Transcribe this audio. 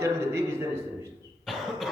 Dediği bizden istemiştir.